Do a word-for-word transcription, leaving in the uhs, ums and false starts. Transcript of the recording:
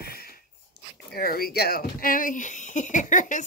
There we go. And here is